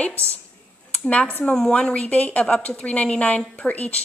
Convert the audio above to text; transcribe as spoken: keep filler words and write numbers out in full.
Maximum one rebate of up to three ninety-nine per each.